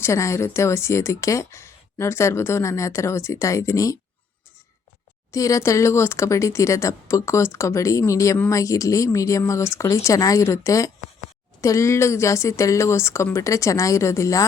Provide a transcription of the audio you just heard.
ಚೆನ್ನಾಗಿರುತ್ತೆ ಹೊಸಿಯೋದಕ್ಕೆ. ನೋಡ್ತಾ ಇರ್ಬೋದು ನಾನು ಯಾವ ಥರ ಹೊಸಿತಾ ಇದ್ದೀನಿ. ತೀರಾ ತೆಳ್ಳಗೂ ಹೊಸ್ಕೋಬೇಡಿ, ತೀರಾ ದಪ್ಪಕ್ಕೂ ಹೊಸ್ಕೋಬೇಡಿ, ಮೀಡಿಯಮ್ಮಾಗಿರಲಿ, ಮೀಡಿಯಮ್ಮಾಗಿ ಹೊಸ್ಕೊಳ್ಳಿ, ಚೆನ್ನಾಗಿರುತ್ತೆ. ತೆಳ್ಳಗೆ ಜಾಸ್ತಿ ತೆಳ್ಳಗೆ ಹೊಸ್ಕೊಂಬಿಟ್ರೆ ಚೆನ್ನಾಗಿರೋದಿಲ್ಲ.